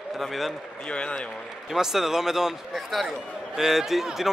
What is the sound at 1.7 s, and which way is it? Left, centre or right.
A man's voice, centre.